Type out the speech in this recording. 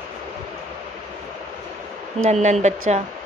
नन्नन बच्चा।